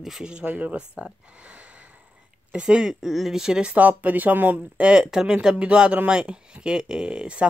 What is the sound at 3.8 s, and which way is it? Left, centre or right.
Speech, right.